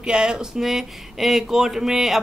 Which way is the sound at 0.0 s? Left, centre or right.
Centre.